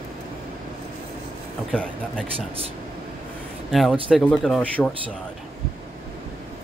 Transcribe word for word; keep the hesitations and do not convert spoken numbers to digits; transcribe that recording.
Okay, that makes sense. Now let's take a look at our short side.